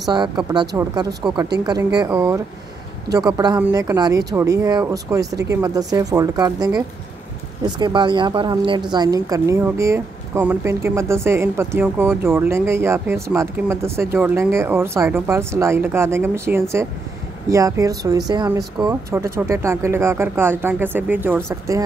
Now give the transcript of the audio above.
सा कपड़ा छोड़कर उसको कटिंग करेंगे और जो कपड़ा हमने किनारी छोड़ी है उसको इस तरीके की मदद से फोल्ड कर देंगे। इसके बाद यहाँ पर हमने डिज़ाइनिंग करनी होगी। कॉमन पिन की मदद से इन पत्तियों को जोड़ लेंगे या फिर समाध की मदद से जोड़ लेंगे और साइडों पर सिलाई लगा देंगे मशीन से या फिर सुई से। हम इसको छोटे छोटे टाँके लगाकर काज टाँके से भी जोड़ सकते हैं।